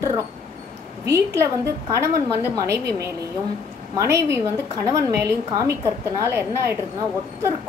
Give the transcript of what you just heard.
விட்டுறோம். வீட்டில் வந்து கணவன் வந்து மனைவி மேலேயும் மனைவி வந்து கணவன் மேலேயும் காமிக்கிறதுனால என்ன ஆயிடுறதுன்னா, ஒருத்தருக்கு.